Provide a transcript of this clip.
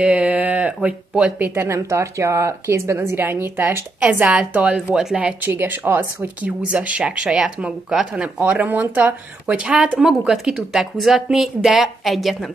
hogy Polt Péter nem tartja kézben az irányítást, ezáltal volt lehetséges az, hogy kihúzassák saját magukat, hanem arra mondta, hogy hát magukat ki tudták húzatni, de egyet nem.